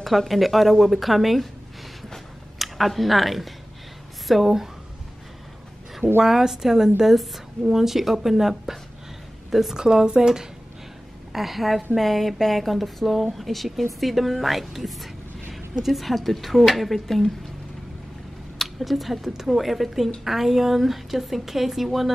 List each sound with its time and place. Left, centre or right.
0.3 s a woman's voice: centre
2.1 s a sound: centre
4.3 s a woman's voice: centre
5.9 s a woman's voice: centre
9.8 s speech: right
11.3 s a woman's voice: centre
18.6 s a woman's voice: centre